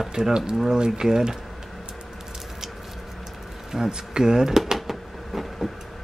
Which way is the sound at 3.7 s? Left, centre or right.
Centre.